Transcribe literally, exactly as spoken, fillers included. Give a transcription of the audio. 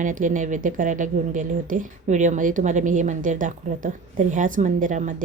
महिन्यातले नैवेद्य करायला घेऊन गेले होते. व्हिडिओमध्ये तुम्हाला मी हे मंदिर दाखवलं होतं. तर ह्याच मंदिरामध्ये.